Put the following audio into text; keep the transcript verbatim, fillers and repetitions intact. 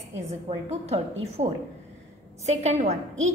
Is equal to thirty four. Second one, each.